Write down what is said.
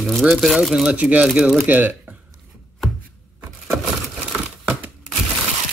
Rip it open and let you guys get a look at it.